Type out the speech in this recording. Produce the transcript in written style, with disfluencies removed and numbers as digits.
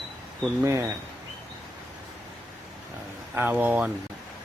คุณแม่ อาวร